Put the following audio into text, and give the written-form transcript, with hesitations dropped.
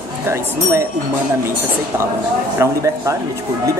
Cara, isso não é humanamente aceitável, né? Para um libertário, tipo,